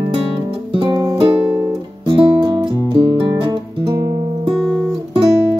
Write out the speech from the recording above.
(no speech)